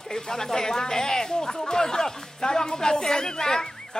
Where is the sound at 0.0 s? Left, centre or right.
Centre.